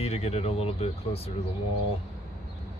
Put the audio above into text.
To get it a little bit closer to the wall.